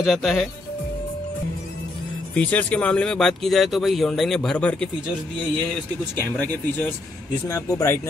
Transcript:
जाता है। फीचर्स के मामले में बात की जाए तो भाई Hyundai ने भर भर के फीचर्स दिए। ये है उसके कुछ कैमरा के फीचर्स, जिसमें आपको ब्राइटनेस।